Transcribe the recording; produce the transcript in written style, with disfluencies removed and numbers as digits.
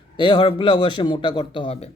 এই হরফগুলো অবশ্যই মোটা করতে হবে।